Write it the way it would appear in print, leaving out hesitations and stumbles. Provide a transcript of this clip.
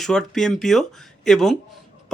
watt PMPO এবং